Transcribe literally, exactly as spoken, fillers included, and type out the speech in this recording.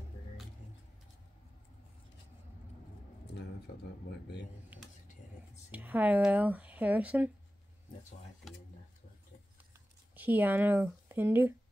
Or anything. No, I thought that might be. Yeah, I thought so too. I didn't see it. Tyrell Harrison. That's why at the end I flipped it. Keanu Pinder.